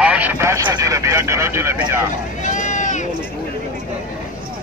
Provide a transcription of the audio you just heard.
آؤ سپیشل جلیبیاں، گرم جلیبیاں۔